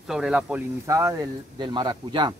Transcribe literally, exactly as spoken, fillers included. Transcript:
sobre la polinizada del, del maracuyá.